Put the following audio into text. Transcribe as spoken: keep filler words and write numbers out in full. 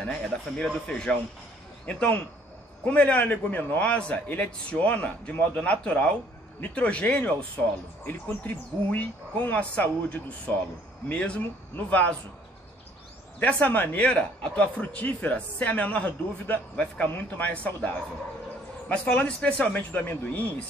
Né? É da família do feijão. Então, como ele é uma leguminosa, ele adiciona de modo natural nitrogênio ao solo. Ele contribui com a saúde do solo, mesmo no vaso. Dessa maneira, a tua frutífera, sem a menor dúvida, vai ficar muito mais saudável. Mas falando especialmente do amendoim,